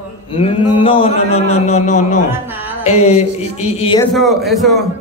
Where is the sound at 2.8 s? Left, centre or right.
Left.